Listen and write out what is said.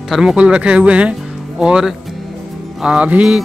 Thermocol रखे हुए हैं। और अभी